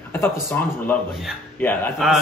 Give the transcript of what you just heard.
I thought the songs were lovely. Yeah, I thought the